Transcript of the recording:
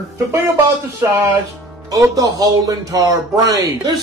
To be about the size of the whole entire brain. This